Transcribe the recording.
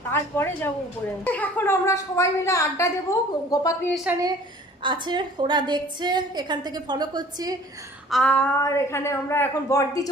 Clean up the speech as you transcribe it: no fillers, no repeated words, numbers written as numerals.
তারপরে যাব উপরে। এখন আমরা সবাই মিলে আড্ডা দেবো। গোপা ক্রিয়েশনে আছে, ওরা দেখছে, এখান থেকে ফলো করছি। আর এখানে আমরা এখন বড়দি।